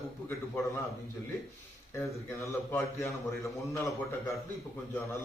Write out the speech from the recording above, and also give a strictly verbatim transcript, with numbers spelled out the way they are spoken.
உப்பு கட்டு போடலாம் அப்படின்னு சொல்லி எடுத்திருக்கேன். நல்ல குவாலிட்டியான முறையில் முன்னால் போட்ட காட்டிலும் இப்போ கொஞ்சம் நல்ல.